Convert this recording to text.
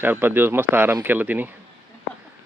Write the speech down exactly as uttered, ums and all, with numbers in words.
चार पाच दिवस मस्त आराम केला तिने.